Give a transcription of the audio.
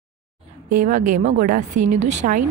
ඒ වගේම ගොඩක් සිනිඳු ෂයින්.